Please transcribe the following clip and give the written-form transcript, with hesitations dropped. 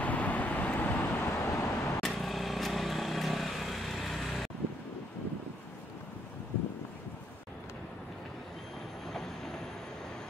(no speech)